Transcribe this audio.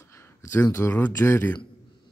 Il senatore Ruggeri.